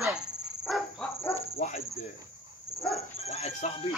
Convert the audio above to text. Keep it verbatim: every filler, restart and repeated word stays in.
واحد واحد صاحبي.